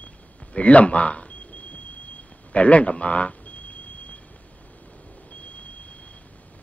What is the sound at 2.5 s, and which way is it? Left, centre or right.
A man's voice, left.